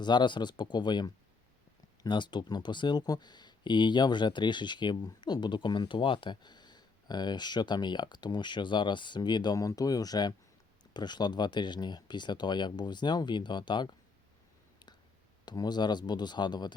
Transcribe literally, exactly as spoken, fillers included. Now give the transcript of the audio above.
Зараз розпаковуємо наступну посилку, і я вже трішечки, ну, буду коментувати, що там і як. Тому що зараз відео монтую, вже пройшло два тижні після того, як був зняв відео, так? Тому зараз буду згадувати.